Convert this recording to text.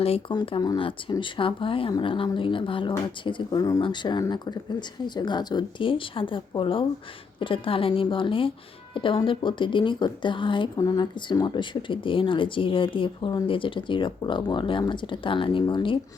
আলাইকুম, কেমন আছেন সবাই? আমরা আলহামদুলিল্লাহ ভালো আছি। যে গরুর মাংস রান্না করে ফেলছে, যে গাজর দিয়ে সাদা পোলাও, যেটা তালানি বলে, এটা আমাদের প্রতিদিনই করতে হয়। কোনো না কিছু মটরশুঁটি দিয়ে, নাহলে জিরা দিয়ে ফোড়ন দিয়ে, যেটা জিরা পোলাও বলে, আমরা যেটা তালানি বলি।